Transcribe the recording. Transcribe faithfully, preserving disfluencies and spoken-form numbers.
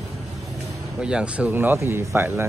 Cái dạng sườn nó thì phải là.